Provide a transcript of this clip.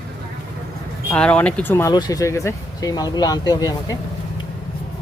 আর অনেক কিছু মালও শেষ হয়ে গেছে, সেই মালগুলো আনতে হবে আমাকে।